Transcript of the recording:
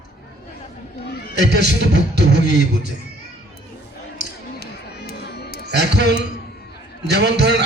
এটা শুধু ভুক্তভোগী বোঝে। এখন যেমন ধরেন।